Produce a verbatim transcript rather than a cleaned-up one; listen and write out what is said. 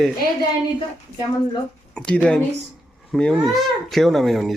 এই দেয়নি তো, কেমন লোক। কি দেয়নি? মেয়োনিজ খেও না, মেয়োনিজ।